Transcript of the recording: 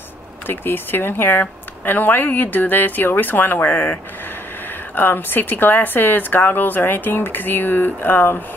Stick these two in here. And while you do this, you always want to wear safety glasses, goggles, or anything, because you